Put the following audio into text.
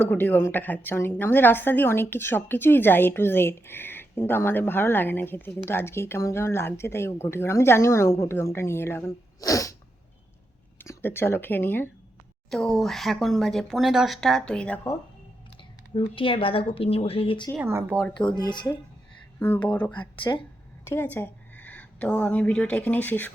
ঘুটি গরমটা খাচ্ছে অনেক। আমাদের রাস্তা দিয়ে অনেক কিছু সব কিছুই যায় A to Z, কিন্তু আমাদের ভালো লাগে না খেতে। কিন্তু আজকে কেমন যেন লাগছে, তাই ও ঘটি গরম, আমি জানিও না ও ঘটি গরমটা নিয়ে এলো এখন। তো চলো খেয়ে নি। হ্যাঁ, তো এখন বাজে 9:45। তো এই দেখো রুটি আর বাঁধাকপি নিয়ে বসে গেছি, আমার বরকেও দিয়েছে, বরও খাচ্ছে, ঠিক আছে। তো আমি ভিডিওটা এখানেই শেষ।